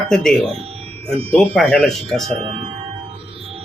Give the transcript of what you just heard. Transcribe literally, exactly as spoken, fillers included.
देव आहे आणि तो पाहायला शिका सर्वांनी.